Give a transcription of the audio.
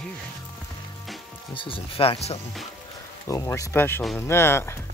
This is in fact something a little more special than that.